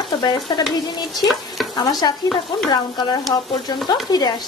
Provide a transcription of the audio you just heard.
তো বেরেস্তাটা ভেজে নিচ্ছি, আমার সাথেই থাকুন, ব্রাউন কালার হওয়া পর্যন্ত ফিরে আসছি।